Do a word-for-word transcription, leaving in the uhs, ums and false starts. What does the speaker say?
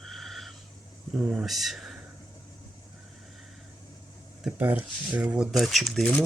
Ось. Тепер е, от датчик диму.